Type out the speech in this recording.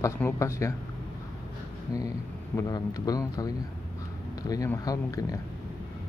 Pas ngelupas ya. Ini beneran tebel talinya. Talinya mahal mungkin ya.